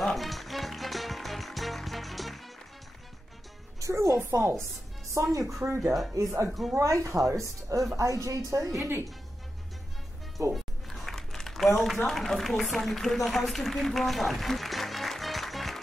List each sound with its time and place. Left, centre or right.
0.0 s music: centre
3.8 s a woman's voice: right
5.1 s speech: right
6.1 s speech: right
6.8 s speech: right
10.5 s a sound: centre
12.1 s speech: centre